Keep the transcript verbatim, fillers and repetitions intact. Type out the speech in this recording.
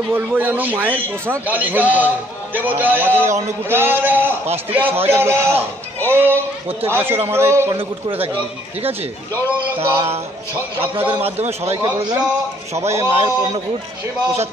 বলবো যেন মায়ের প্রসাদ গ্রহণ করে। আমাদের এই অন্নকূটে পাঁচ থেকে ছ হাজার লোক খায়। প্রত্যেক বছর আমরা এই অন্নকূট করে থাকি, ঠিক আছে? তা আপনাদের মাধ্যমে সবাইকে বললাম, সবাই এই মায়ের অন্নকূট প্রসাদ।